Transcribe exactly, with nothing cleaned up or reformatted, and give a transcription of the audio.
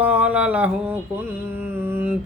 লাহু কুন।